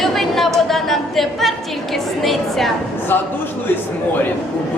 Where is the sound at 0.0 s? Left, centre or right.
Centre.